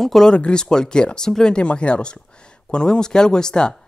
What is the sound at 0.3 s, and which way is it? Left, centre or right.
Speech, centre.